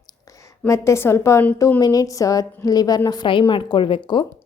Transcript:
ಮತ್ತು ಸ್ವಲ್ಪ ಒಂದು 2 ಮಿನಿಟ್ಸ್ ಲಿವರ್ನ ಫ್ರೈ ಮಾಡ್ಕೊಳ್ಬೇಕು.